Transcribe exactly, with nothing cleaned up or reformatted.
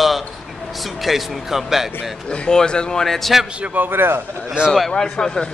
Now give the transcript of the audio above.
Uh, suitcase when we come back, man. The boys that's won that championship over there. I know. Sweat right across the